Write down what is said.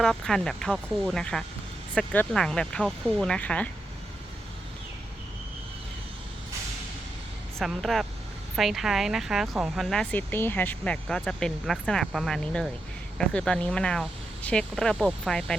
รอบคันแบบท่อคู่นะคะ สเกิร์ตหลังแบบท่อคู่นะคะ สำหรับไฟท้ายนะคะของ Honda City Hatchback ก็จะเป็นลักษณะประมาณนี้เลย ก็คือตอนนี้มะนาวเช็คระบบไฟไป